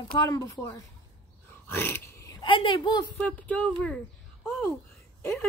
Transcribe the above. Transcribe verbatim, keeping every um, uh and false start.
I've caught them before. And they both flipped over. Oh, and.